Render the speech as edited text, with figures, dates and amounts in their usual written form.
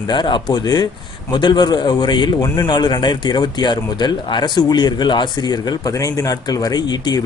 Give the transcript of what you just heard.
அப்போது முதல்வர் உரையில் 1/4/2026 முதல் அரசு ஊழியர்கள், ஆசிரியர்கள் 15 நாட்கள் வரை ஈடிஐ.